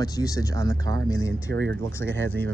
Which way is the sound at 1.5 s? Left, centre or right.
Right.